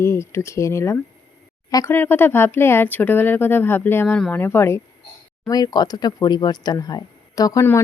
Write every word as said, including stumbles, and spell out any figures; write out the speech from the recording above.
একটু খেয়ে নিলাম। এখনের কথা ভাবলে আর ছোটোবেলার কথা ভাবলে আমার মনে পড়ে সময়ের কতটা পরিবর্তন হয়। তখন মনে।